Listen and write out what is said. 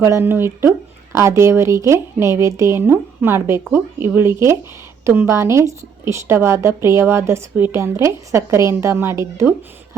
ಗಳನ್ನು ಇಟ್ಟು ಆ ದೇವರಿಗೆ ನೈವೇದ್ಯವನ್ನು ಮಾಡಬೇಕು. ಇವಳಿಗೆ ತುಂಬಾ ಇಷ್ಟವಾದ ಪ್ರಿಯವಾದ ಸ್ವೀಟ್ ಅಂದರೆ ಸಕ್ಕರೆಯಿಂದ ಮಾಡಿದ್ದು.